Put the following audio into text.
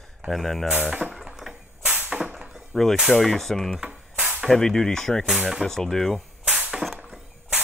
And then really show you some heavy duty shrinking that this will do.